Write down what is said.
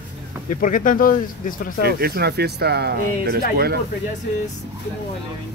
¿Y por qué están todos disfrazados? Es una fiesta de la Sí, ahí en escuela. Corferias es como el evento.